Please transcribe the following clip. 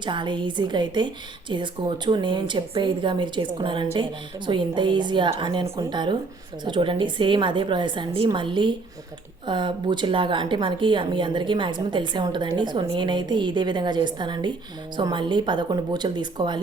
చాలా ఈజీగా అయితే చేసేసుకోవచ్చు. నేను చెప్పే ఇదిగా మీరు చేసుకున్నారంటే సో ఎంత ఈజీగా అని అనుకుంటారు. సో చూడండి, సేమ్ అదే ప్రాసెస్ అండి. మళ్ళీ బూచుల్లాగా అంటే మనకి మీ అందరికీ మ్యాక్సిమం తెలిసే ఉంటుందండి. సో నేనైతే ఇదే విధంగా చేస్తానండి. సో మళ్ళీ 11 బూచులు తీసుకోవాలి.